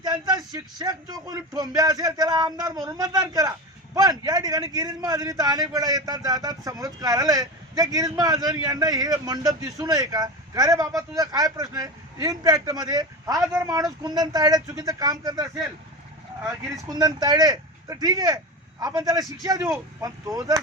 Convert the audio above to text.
त्यांचा शिक्षक जो कोणी ठोंबे असेल त्याला आमदार म्हणून मतदान करा. पण या ठिकाणी गिरीश महाजन इथं अनेक वेळा येतात जातात, समोरच कार्यालय. त्या गिरीश महाजन यांना हे मंडप दिसू नये का? का रे बाबा, तुझा काय प्रश्न आहे? इनफॅक्टमध्ये हा जर माणूस कुंदन तायडे चुकीचं काम करत असेल, गिरीश कुंदन तायडे, तर ठीक आहे, आपण त्याला शिक्षा देऊ. पण तो जर